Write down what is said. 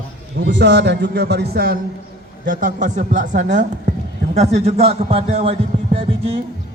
Guru Besar dan juga barisan jawatankuasa pelaksana. Terima kasih juga kepada YDP PIBG.